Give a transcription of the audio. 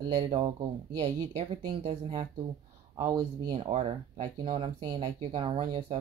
Let it all go. Yeah, everything doesn't have to always be in order. Like, you know what I'm saying? Like, you're going to run yourself.